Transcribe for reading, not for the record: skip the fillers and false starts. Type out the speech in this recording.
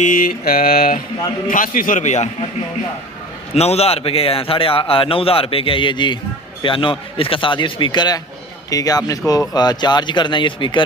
8800 रुपया, 9,000 रुपये के हैं, 9,500 रुपये के ये जी पियानो। इसका साथ ये स्पीकर है, ठीक है। आपने इसको चार्ज करना है ये स्पीकर।